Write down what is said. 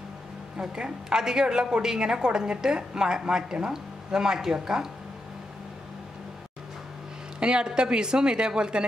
Okay, അധികമുള്ള പൊടി ഇങ്ങനെ കുടഞ്ഞിട്ട് മാറ്റണം. അത് മാറ്റി വെക്കാം. ഇനി അടുത്ത പീസും ഇതേപോലെ തന്നെ.